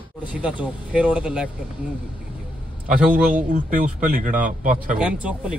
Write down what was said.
और सीधा चौक, फिर ओड़े तो लेफ्ट। अच्छा, वो उल्टे उस पर लिखना पाछा को। कैंप चौक पर।